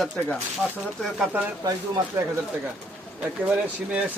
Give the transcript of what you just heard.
টাকা, 5000 টাকার কাতানের প্রাইস মাত্র 1000 টাকা। একেবারে সীমে।